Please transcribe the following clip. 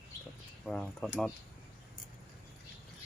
วาล์วถอดน็อต